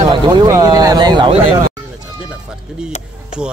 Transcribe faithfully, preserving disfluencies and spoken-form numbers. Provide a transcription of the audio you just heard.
Chủ yếu là len lỏi. Chả biết là Phật cứ đi chùa.